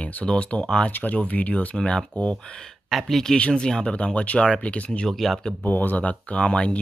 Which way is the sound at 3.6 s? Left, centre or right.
Left.